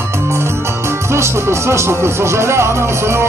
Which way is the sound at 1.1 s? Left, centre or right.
Right.